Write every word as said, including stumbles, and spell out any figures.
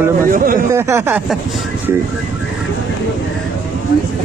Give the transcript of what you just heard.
Problemas. Sí.